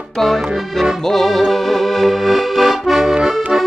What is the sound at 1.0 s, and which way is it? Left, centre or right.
Music, centre.